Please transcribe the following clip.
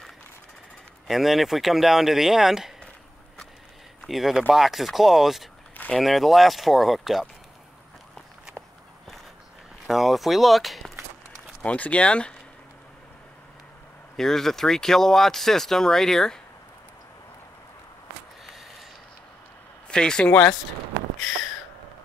And then if we come down to the end, either the box is closed and they're the last four hooked up. Now if we look, once again, here's the 3 kilowatt system right here, facing west.